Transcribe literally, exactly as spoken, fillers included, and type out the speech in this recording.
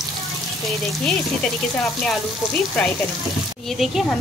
तो ये देखिए इसी तरीके से हम अपने आलू को भी फ्राई करेंगे। ये देखिए हम।